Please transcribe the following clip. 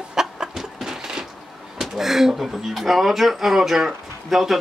Ладно, потом подъебем. Roger, Roger. Delta.